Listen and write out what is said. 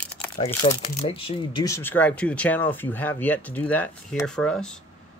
Like I said, make sure you do subscribe to the channel if you have yet to do that here for us.